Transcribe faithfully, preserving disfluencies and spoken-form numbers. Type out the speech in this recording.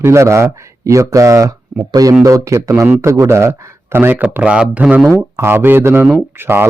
ప్రియులారా, ఈ యొక్క ముప్పై ఎనిమిదవ కీర్తన అంతా కూడా తన యొక్క ప్రార్థనను, ఆవేదనను చాలా.